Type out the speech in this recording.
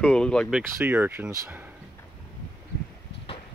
Cool, look like big sea urchins.